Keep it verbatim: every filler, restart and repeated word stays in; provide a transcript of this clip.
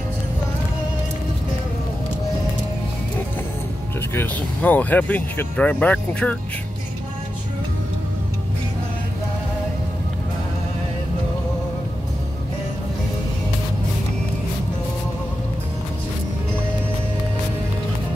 Jessica's all happy. She got to drive back from church.